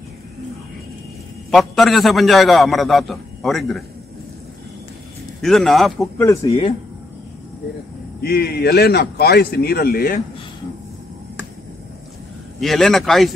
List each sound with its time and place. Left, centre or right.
1.5 s a man's voice: centre
5.4 s a man's voice: centre
6.2 s speech: centre
8.2 s a man's voice: left
12.5 s a man's voice: centre